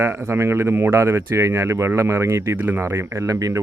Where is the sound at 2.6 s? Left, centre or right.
Right.